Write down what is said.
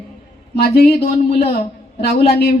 माझेही दोन मुलं राहुल आणि.